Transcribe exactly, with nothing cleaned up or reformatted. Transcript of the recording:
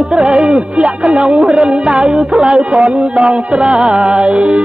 ត្រូវធ្លាក់ក្នុងរណ្ដៅខ្លៅផនដងស្រាយ។